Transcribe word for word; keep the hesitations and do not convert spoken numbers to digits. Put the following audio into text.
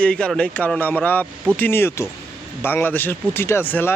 এই কারণেই, কারণ আমরা প্রতিনিয়ত বাংলাদেশের প্রতিটা জেলা।